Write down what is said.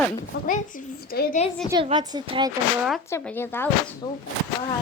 Колись в 2023 році мені дали супер.